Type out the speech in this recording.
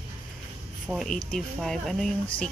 485. Ano yung 6?